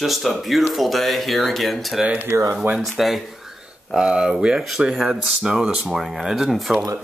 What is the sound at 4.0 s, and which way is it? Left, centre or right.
Speech, centre.